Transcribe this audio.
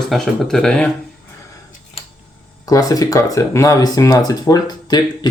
Ось наша батарея. Класифікація на 18 вольт, тип.